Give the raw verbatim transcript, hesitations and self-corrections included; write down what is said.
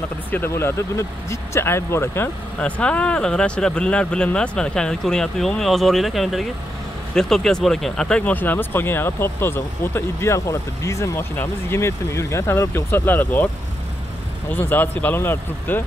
Bunaqa diskada bo'ladi. Buni jichcha ayb bor ekan. Mana sal g'ira-shira bilinar bilinmas, mana kamerada ko'rinyaptimi yo'qmi, yozib yuboringlar kommentariyga. Рихтовка si bor ekan. А так mashinamiz qolgan yog'i top toza, o'ta ideal holatda. Dizel mashinamiz, yigirma yetti ming yurgan, тонировка ruxsatlari bor. O'zini заводской ballonlari turibdi.